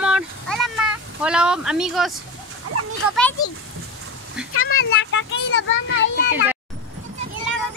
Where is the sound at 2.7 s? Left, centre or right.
Right.